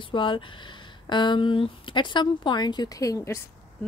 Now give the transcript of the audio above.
Well, at some point you think it's